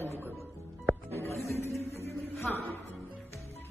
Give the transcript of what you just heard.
हाँ।